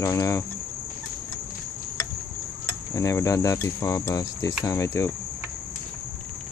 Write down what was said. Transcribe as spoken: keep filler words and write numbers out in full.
Don't know. I never done that before, but this time I do.